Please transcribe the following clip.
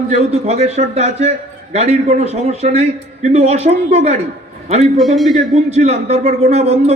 যেহেতু খগেশ্বরটা আছে, গাড়ির কোনো সমস্যা নেই, কিন্তু অসংখ্য গাড়ি, আমি প্রথম দিকে গুনছিলাম, তারপর গোনা বন্ধ।